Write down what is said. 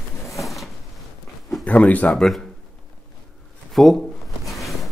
How many is that, Bryn? 4?